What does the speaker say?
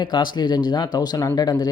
Costly range தான், 1100 அந்த.